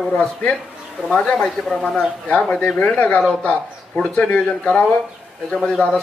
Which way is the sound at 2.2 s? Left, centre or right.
Left.